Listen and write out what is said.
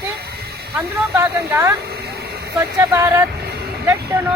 అందులో భాగంగా స్వచ్ఛ భారత్, బ్లడ్.